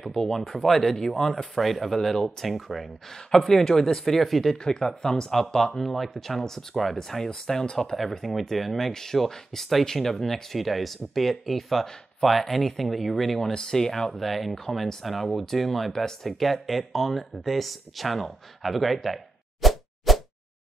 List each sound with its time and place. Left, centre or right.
0.4 s speech: centre
2.0 s speech: centre
2.4 s speech: centre
3.1 s speech: left
3.3 s speech: centre
4.6 s speech: left; by 13.4 s centre
13.4 s speech: centre
14.1 s speech: centre
15.9 s speech: centre
18.6 s plop: centre